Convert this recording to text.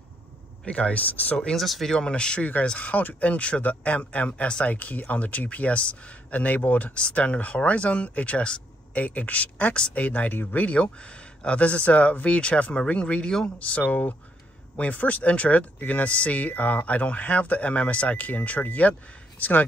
Hey guys, so in this video, I'm going to show you guys how to enter the MMSI key on the GPS enabled Standard Horizon HX890 radio. This is a VHF marine radio. So when you first enter it, you're gonna see I don't have the MMSI key entered yet. It's gonna